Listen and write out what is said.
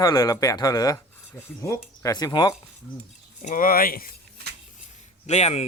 ท่าเหลือละแปะเท่าเหลือ 86 86 โอ้ย เล่น